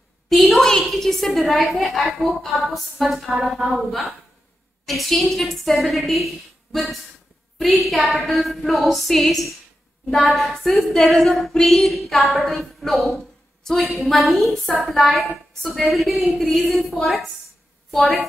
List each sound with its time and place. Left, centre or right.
0.3 s a woman's voice: centre